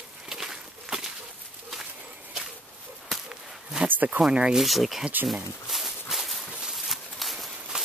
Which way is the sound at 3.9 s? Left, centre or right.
Right.